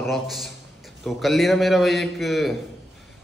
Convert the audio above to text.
Rocks. तो कल ही ना मेरा भाई एक।